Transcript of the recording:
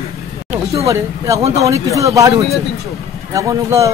হতেও পারে, এখন তো অনেক কিছু বার হচ্ছে, এখন ওগুলো।